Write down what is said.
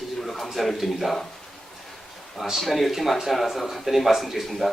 진심으로 감사를 드립니다. 시간이 그렇게 많지 않아서 간단히 말씀드리겠습니다.